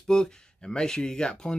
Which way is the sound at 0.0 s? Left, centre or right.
Centre.